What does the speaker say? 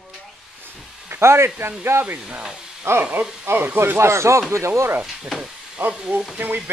Cut it and garbage now. Oh, okay. Oh, so it's Because was garbage. soaked with the water. Oh, well, can we?